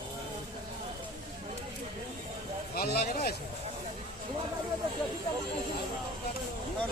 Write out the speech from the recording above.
ভাল লাগে না।